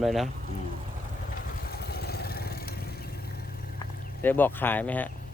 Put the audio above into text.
เลยนะ อืม ได้บอกขายไหมฮะ?